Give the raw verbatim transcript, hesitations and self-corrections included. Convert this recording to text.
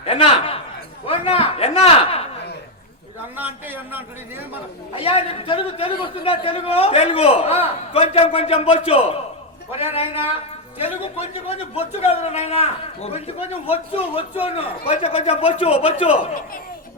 ఎన్నా? ఓన్నా. ఎన్నా? ఇది అన్న అంటే ఎన్న అంటాడు. ఇదేం మన అయ్యా, నీకు తెలుగు తెలుగు వస్తుందా? తెలుగు? తెలుగు. ఆ. కొంచెం కొంచెం బొచ్చు. ఒరే నాయనా, తెలుగు కొంచెం కొంచెం బొచ్చు కాదురా నాయనా, కొంచెం కొంచెం వచ్చు వచ్చు అను. కొంచెం కొంచెం బొచ్చు బొచ్చు.